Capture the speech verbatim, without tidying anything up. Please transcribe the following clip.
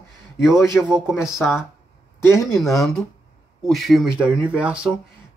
E hoje eu vou começar terminando os filmes da Universal.